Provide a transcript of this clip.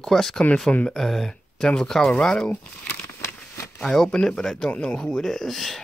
Request coming from Denver, Colorado. I opened it, but I don't know who it is.